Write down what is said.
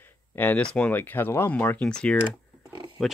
And this one like has a lot of markings here, which